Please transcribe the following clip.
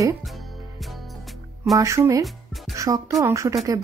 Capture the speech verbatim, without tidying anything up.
মাশরুমের শক্ত অংশটাকে।